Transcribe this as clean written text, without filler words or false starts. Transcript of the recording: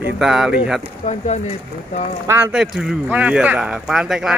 Kita lihat pantai dulu, iya ta. Pantai.